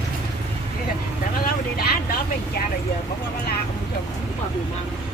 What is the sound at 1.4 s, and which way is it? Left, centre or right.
Speech, left.